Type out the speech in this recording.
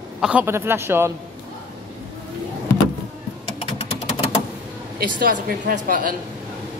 I can't put the flash on. It still has a green press button.